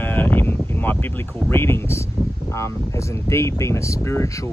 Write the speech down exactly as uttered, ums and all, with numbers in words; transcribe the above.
Uh, in, in my biblical readings, um, has indeed been a spiritual.